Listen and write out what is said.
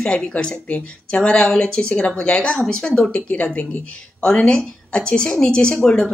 Fry भी कर सकते हैं। जब हमारा ऑयल अच्छे से गर्म हो जाएगा हम इसमें 2 टिक्की रख देंगे और इन्हें अच्छे से नीचे से गोल्डन।